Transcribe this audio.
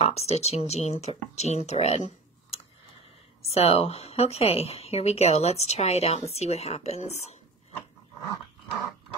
Topstitching jean thread. So, okay, here we go. Let's try it out and see what happens.